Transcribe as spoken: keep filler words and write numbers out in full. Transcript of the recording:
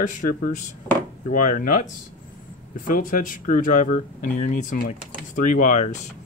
Strippers, your wire nuts, your Phillips head screwdriver, and you're gonna need some like three wires.